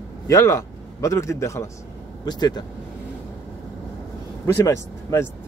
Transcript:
يلا بضربك ددة خلاص. بوس تيتا. بوسي مجد مجد.